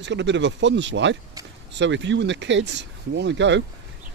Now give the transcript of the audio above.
It's got a bit of a fun slide, so if you and the kids want to go,